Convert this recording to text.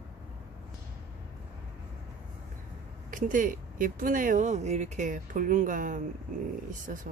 근데 예쁘네요. 이렇게 볼륨감이 있어서.